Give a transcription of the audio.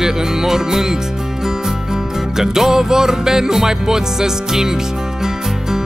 În mormânt, că două vorbe nu mai poți să schimbi.